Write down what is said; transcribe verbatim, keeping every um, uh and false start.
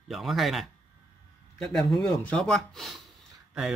Dọn cái khay này, chắc đem xuống dưới thùng xốp quá. Đây.